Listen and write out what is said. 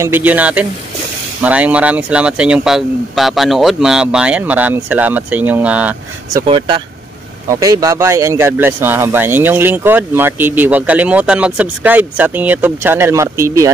Yung video natin. Maraming maraming salamat sa inyong pagpapanood, mga bayan. Maraming salamat sa inyong suporta. Okay, bye-bye and God bless, mga kabayan. Inyong lingkod, Mar TV. Huwag kalimutan mag-subscribe sa ating YouTube channel, Mar TV.